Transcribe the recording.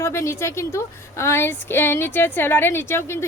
হবে। নিচে কিন্তু নিচে সেলারের নিচেও কিন্তু।